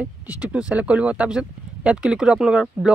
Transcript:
ডিষ্ট্ৰিক্টটো select কৰি ল'ব। তাৰপিছত ইয়াত ক্লিক কৰি আপোনালোকৰ ব্লক।